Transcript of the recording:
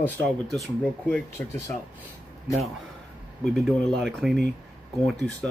I'll start with this one real quick. Check this out. Now, we've been doing a lot of cleaning, going through stuff.